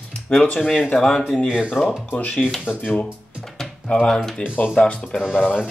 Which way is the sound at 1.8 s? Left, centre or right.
Left.